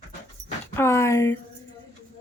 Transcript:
আর।